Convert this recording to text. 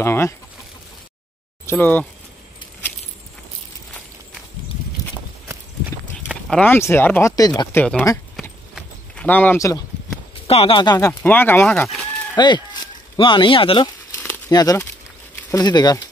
रहा हूँ। चलो आराम से यार, बहुत तेज भागते हो तुम, हैं? आराम आराम चलो। कहाँ कहाँ कहाँ कहाँ, वहाँ कहाँ वहाँ कहाँ, ए वहाँ नहीं, यहाँ चलो, यहाँ चलो, चलो सीधे घर।